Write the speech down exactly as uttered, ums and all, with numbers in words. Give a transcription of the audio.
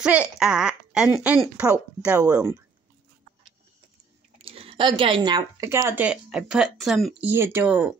Fit at and import the room. Okay, now I got it. I put some little.